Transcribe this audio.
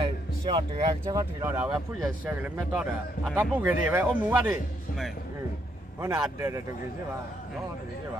ဆှၢအီၤတုၤဟဲကစၢၢ်ခီၣ်ထံးလီၤဒီး အဝဲဖုၣ်ယဲၢ်ဆှၢက့ၤလၢမဲၢ်တီၢ်ဒီး အတၢ်ဘူၣ်ဂ့ၤဒံးဝဲအိၣ်မူဘၣ်ဒံး, အဃိန့ၣ် အဒၢးဒီးတဂ့ၤက့ဘၣ်, လီၤတဂ့ၤက့ဘ